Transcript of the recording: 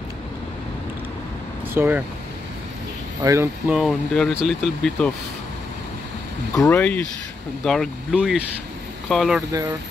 So yeah, I don't know, there is a little bit of grayish, dark bluish color there.